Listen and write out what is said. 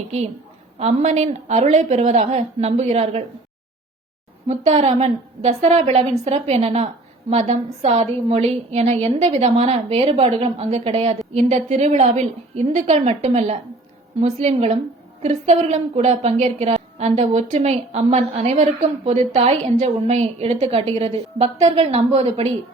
நீக்கி அம்மனின் அருளை பெறுவதாக நம்புகிறார்கள். முத்தாரம்மன் தசரா விழாவின் சிறப்பு என்னன்னா, மதம், சாதி, மொழி என எந்த விதமான வேறுபாடுகளும் அங்கு கிடையாது. இந்த திருவிழாவில் இந்துக்கள் மட்டுமல்ல, முஸ்லிம்களும் கிறிஸ்தவர்களும் கூட பங்கேற்கிறார். அந்த ஒற்றுமை அம்மன் அனைவருக்கும் பொது தாய் என்ற உண்மையை எடுத்து காட்டுகிறது. பக்தர்கள் நம்புவதுபடி.